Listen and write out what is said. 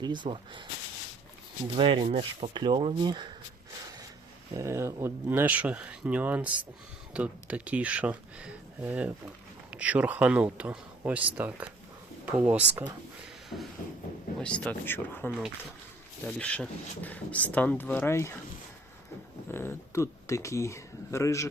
Лізло. Двері не шпакльовані. Одне, що нюанс тут такий, що чурхануто. Ось так. Полоска. Ось так чурхануто. Далі стан дверей. Тут такий рижик.